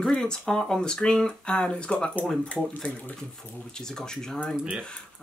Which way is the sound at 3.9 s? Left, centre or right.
Centre.